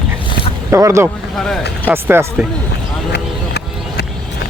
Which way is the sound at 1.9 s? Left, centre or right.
Right.